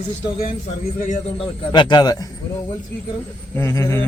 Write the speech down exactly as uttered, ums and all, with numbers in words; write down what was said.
സിസ്റ്റമൊക്കെ ഞാൻ സർവീസ് കഴിയാത്തതുകൊണ്ടാ വെക്കാതെ. വെക്കാതെ. ഒരു ഓവൽ സ്പീക്കറും. ഉം, ഉം, ഉം.